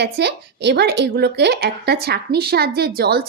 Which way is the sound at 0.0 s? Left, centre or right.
Right.